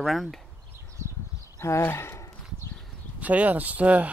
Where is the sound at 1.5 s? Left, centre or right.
Left.